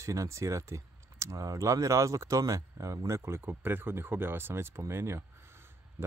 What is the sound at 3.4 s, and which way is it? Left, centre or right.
Speech, right.